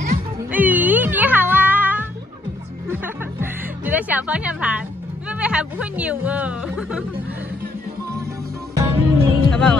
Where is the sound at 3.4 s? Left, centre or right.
Centre.